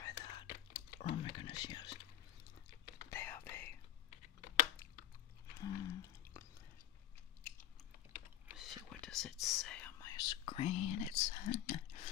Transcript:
Try that. Oh my goodness, yes. They have a. Let's see, what does it say on my screen? It's.